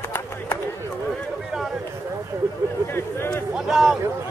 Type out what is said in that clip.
One down.